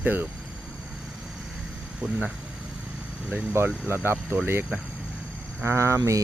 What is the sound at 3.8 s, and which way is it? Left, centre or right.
Speech, right.